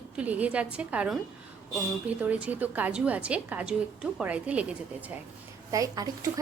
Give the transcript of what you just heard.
একটু লেগে যাচ্ছে, কারণ ভেতরে যেহেতু কাজু আছে, কাজু একটু কড়াইতে লেগে যেতে চায়, তাই আরেকটুখানি।